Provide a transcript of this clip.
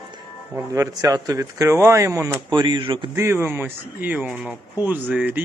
От дверцяту відкриваємо, на поріжок дивимось, і воно пузирі.